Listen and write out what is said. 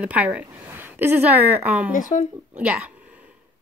The pirate. This is our, This one? Yeah.